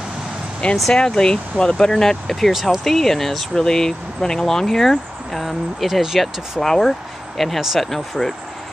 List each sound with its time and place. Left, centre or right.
0.6 s speech: left; by 8.4 s centre